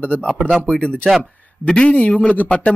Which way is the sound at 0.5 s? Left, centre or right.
Centre.